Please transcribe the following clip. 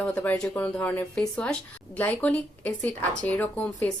হতে পারে যে কোনো ধরনের face wash, glycolic acid আছে এরকম ফেস।